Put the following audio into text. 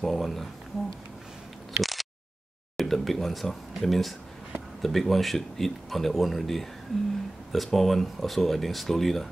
Small one. Oh. So the big ones, that means the big one should eat on their own already. The small one also, I think, slowly lah.